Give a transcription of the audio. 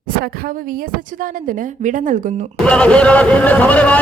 സഖാവ് VS അച്യുതാനന്ദന് വിട നൽകുന്നു. കേരളത്തിന്റെ.